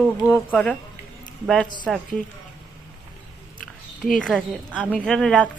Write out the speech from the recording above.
উপভোগ করো, ব্যাস আর কি। ঠিক আছে, আমি এখানে রাখছি।